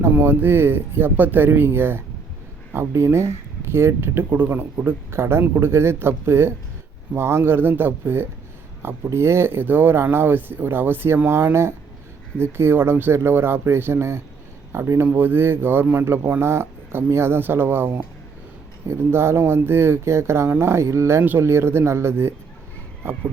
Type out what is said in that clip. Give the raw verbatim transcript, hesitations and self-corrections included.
நம்ம வந்து எப்போ தருவீங்க அப்படின்னு கேட்டுட்டு கொடுக்கணும். கொடு கடன் கொடுக்கறதே தப்பு, வாங்கிறதும் தப்பு. அப்படியே ஏதோ ஒரு அனாவசிய ஒரு அவசியமான இதுக்கு உடம்பு சரியில்லை, ஒரு ஆப்ரேஷனு அப்படின்னும்போது கவர்மெண்ட்டில் போனால் கம்மியாக தான் செலவாகும். இருந்தாலும் வந்து கேட்குறாங்கன்னா இல்லைன்னு சொல்லிடுறது நல்லது. அப்படி.